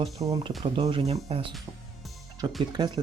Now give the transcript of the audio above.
Островом чи продовженням Есосу. Щоб підкреслити.